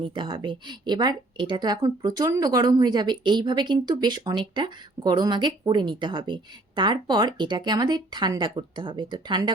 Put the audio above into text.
নিতে হবে। এবার এটা তো এখন প্রচণ্ড গরম হয়ে যাবে, এইভাবে কিন্তু বেশ অনেকটা গরম আগে করে নিতে হবে। তারপর এটাকে আমাদের ঠান্ডা করতে হবে। তো ঠান্ডা।